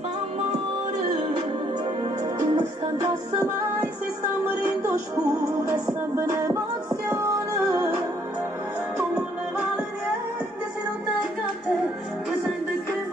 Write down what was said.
Amore, non mi stancasse mai se stiamo in scuro, è sempre un'emozione. Non ne vale niente se non tengo a te, mi sento che.